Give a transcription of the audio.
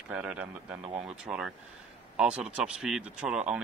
Better than the Onewheel Trotter. Also the top speed, the Trotter only